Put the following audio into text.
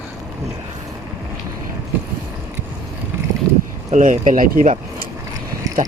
ก็เลยเป็นอะไรที่แบบ จัด